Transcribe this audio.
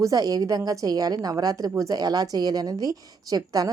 పూజ ఏ విధంగా చేయాలి, నవరాత్రి పూజ ఎలా చేయాలి అనేది చెప్తాను.